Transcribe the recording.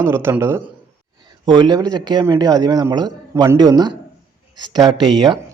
നിർത്തേണ്ടത്. Oil level check ചെയ്യാൻ വേണ്ടി ആദ്യമേ നമ്മൾ വണ്ടി ഒന്ന് സ്റ്റാർട്ട് ചെയ്യുക.